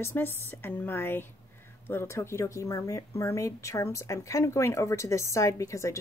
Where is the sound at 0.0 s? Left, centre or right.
Left.